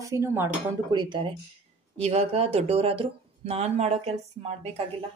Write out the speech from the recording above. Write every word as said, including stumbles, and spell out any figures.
ಕಾಫಿನೂ ಮಾಡಿಕೊಂಡು ಕುಡಿತಾರೆ. ಇವಾಗ ದೊಡ್ಡವರಾದರೂ ನಾನು ಮಾಡೋ ಕೆಲಸ ಮಾಡಬೇಕಾಗಿಲ್ಲ.